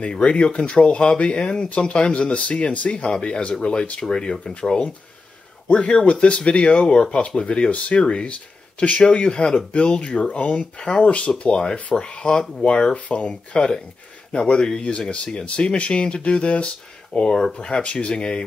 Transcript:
The radio control hobby and sometimes in the CNC hobby as it relates to radio control. We're here with this video, or possibly video series, to show you how to build your own power supply for hot wire foam cutting. Now, whether you're using a CNC machine to do this, or perhaps using a